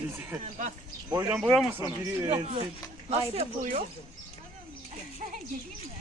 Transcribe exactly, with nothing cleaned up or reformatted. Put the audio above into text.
Boydan boya mı sana? Nasıl yapılıyor?